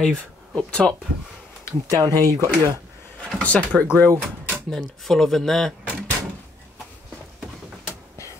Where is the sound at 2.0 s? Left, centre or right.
Right.